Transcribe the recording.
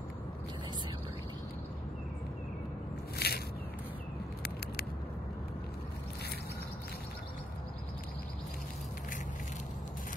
Do they sound pretty?